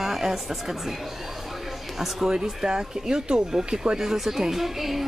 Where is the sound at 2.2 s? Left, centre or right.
Right.